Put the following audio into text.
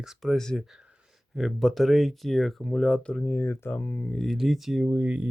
Аліекспресі батарейки акумуляторні, там і літієві,